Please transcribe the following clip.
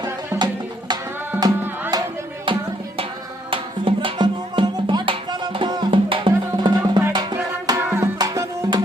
శుభ్రతను మనము పాటించాలమ్మా. శుభ్రతను.